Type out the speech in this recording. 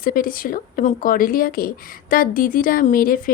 পেরেছিল এবং কর্ডেলিয়াকে তার দিদিরা মেরে।